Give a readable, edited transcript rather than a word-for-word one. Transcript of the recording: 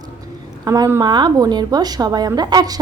আমার মা, বোনের বর সবাই আমরা একসাথে।